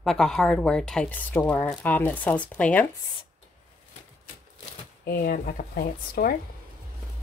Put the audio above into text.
Like a hardware type store that sells plants, and like a plant store.